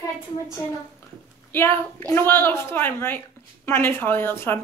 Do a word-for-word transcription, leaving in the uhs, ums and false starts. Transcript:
Subscribe to my channel. Yeah, Noelle Loves Slime, right? Mine is Holly Loves Slime.